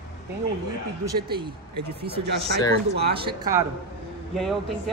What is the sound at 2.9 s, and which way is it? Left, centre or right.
Speech, right.